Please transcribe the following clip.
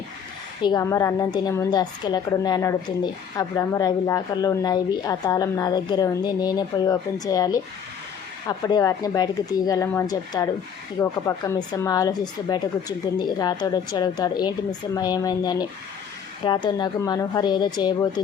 ఇక అమర్ అన్నం తినే ముందు అస్థికలు ఎక్కడున్నాయని అడుగుతుంది. అప్పుడు అమర్ అవి లాకర్లో ఉన్నాయి, ఆ తాళం నా దగ్గరే ఉంది, నేనే పోయి ఓపెన్ చేయాలి, అప్పుడే వాటిని బయటకు తీయగలము అని చెప్తాడు. ఇక ఒక పక్క మిస్సమ్మ ఆలోచిస్తూ బయట కూర్చుంటుంది. రాథోడ్ వచ్చి అడుగుతాడు, ఏంటి మిస్సమ్మ ఏమైంది అని. రాథోడ్ నాకు మనోహర్ ఏదో చేయబోతుంది.